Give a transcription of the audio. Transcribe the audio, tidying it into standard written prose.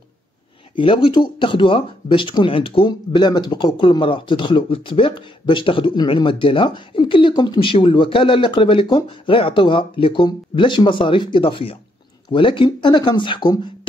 الا بغيتو تاخذوها باش تكون عندكم بلا ما تبقاو كل مرة تدخلوا للتطبيق باش تاخذوا المعلومات ديالها، يمكن لكم تمشيو للوكاله اللي قريبه لكم غيعطيوها لكم بلا شي مصاريف إضافية. ولكن أنا كنصحكم.